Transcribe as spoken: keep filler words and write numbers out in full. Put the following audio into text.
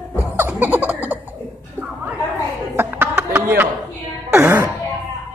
Danielle.